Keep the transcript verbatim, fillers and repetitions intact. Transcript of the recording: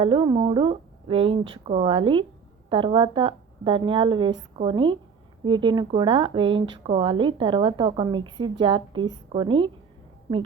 మూడు వేయించుకోవాలి. తర్వాత ధనియాలు వేసుకొని వీటిని కూడా వేయించుకోవాలి. తర్వాత ఒక మిక్సీ జార్ తీసుకొని.